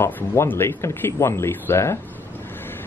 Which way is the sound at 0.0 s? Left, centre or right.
Left.